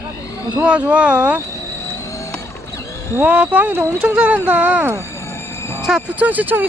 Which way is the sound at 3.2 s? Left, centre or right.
Right.